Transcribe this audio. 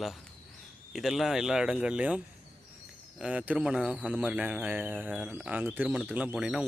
இதெல்லாம் எல்லா இடங்கள்லையும் திருமணம் அந்த மாதிரி அங்கே திருமணத்துக்குலாம் போனீங்கன்னா.